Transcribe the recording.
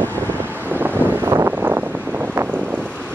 (no speech)